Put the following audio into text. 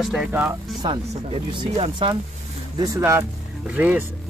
Just like a sun. Can you see on sun? This is our rays.